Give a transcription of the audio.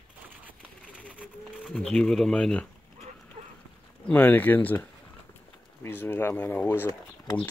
Und hier wieder meine Gänse, wie sie wieder an meiner Hose rum.